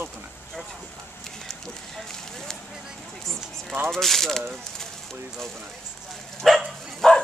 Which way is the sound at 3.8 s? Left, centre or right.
Centre.